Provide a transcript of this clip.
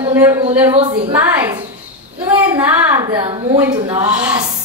O nervosinho. Mas não é nada muito, nossa.